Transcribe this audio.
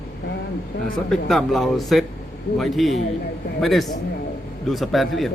สเปกตรัมเราเซตไว้ที่ไม่ได้ ดู span ที่ละเอียด